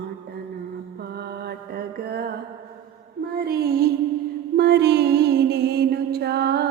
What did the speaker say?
మాట నా పాటగా మరీ మరీ నేను.